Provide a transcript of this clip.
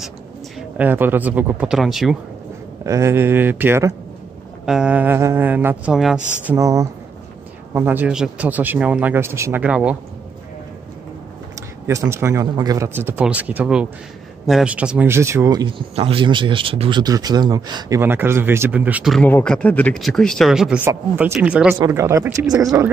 Po drodze, bo go potrącił Pierre. Natomiast no, mam nadzieję, że to, co się miało nagrać, to się nagrało. Jestem spełniony, mogę wracać do Polski. To był najlepszy czas w moim życiu, ale wiem, że jeszcze dużo, dużo przede mną. Chyba na każdym wyjeździe będę szturmował katedry czy kościoły, żeby sam, dajcie mi zagrać w organach, dajcie mi zagrać w organach.